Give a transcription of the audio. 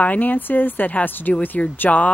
Finances, that has to do with your job.